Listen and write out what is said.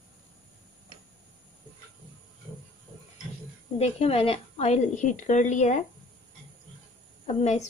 देखिए मैंने oil heat कर लिया है। अब मैं इस